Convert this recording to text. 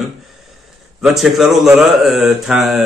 Və çekləri onlara.